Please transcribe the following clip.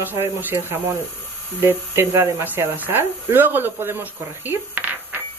No sabemos si el jamón tendrá demasiada sal. Luego lo podemos corregir.